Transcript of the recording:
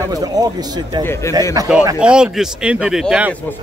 That was the August shit. And then the August ended it. That was.